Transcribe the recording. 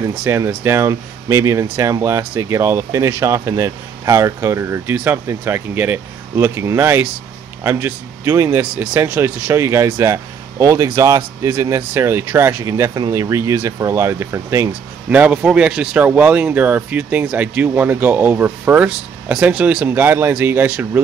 And sand this down, maybe even sandblast it, get all the finish off, and then powder coat it or do something so I can get it looking nice. I'm just doing this essentially to show you guys that old exhaust isn't necessarily trash. You can definitely reuse it for a lot of different things. Now, before we actually start welding, there are a few things I do want to go over first. Essentially, some guidelines that you guys should really